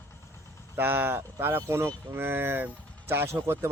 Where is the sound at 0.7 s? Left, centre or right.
Right.